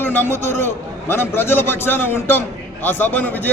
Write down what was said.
నమ్ముతుర్రు. మనం ప్రజల పక్షాన ఉంటాం. ఆ సభను విజయ.